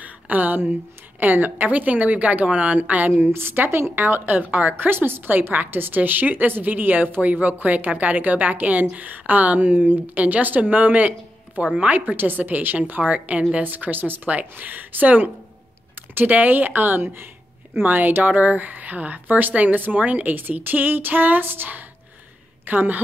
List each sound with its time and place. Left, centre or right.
0.0 s a sound: right
1.2 s a woman's voice: right
3.2 s a woman's voice: right